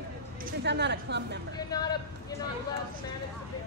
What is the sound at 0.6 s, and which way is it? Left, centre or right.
Speech, right.